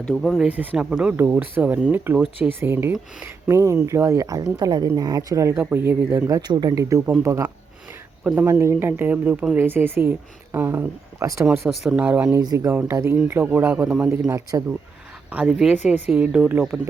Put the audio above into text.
ధూపం వేసేసినప్పుడు డోర్స్ అవన్నీ క్లోజ్ చేసేయండి. మీ ఇంట్లో అది అదంతలో అది న్యాచురల్గా పోయే విధంగా చూడండి ధూపం పొగ. కొంతమంది ఏంటంటే ధూపం వేసేసి కస్టమర్స్ వస్తున్నారు, అన్ఈజీగా ఉంటుంది. ఇంట్లో కూడా కొంతమందికి నచ్చదు. అది వేసేసి డోర్లు ఓపెన్.